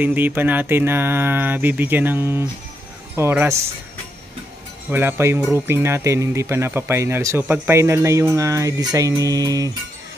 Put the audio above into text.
Hindi pa natin na bibigyan ng oras. Wala pa yung roofing natin, hindi pa napafinal. So pag final na yung design ni